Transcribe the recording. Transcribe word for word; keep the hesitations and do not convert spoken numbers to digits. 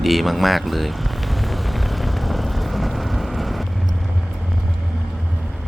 ดีมากๆเลย